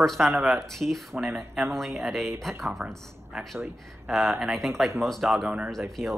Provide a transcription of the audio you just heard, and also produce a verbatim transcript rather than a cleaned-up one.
First found out about Teef when I met Emily at a pet conference, actually. Uh, and I think like most dog owners, I feel